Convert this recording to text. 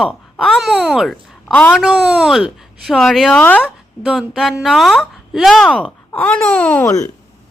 অমর। অনল, স্বরে অ দন্তান্ন ল, অনল।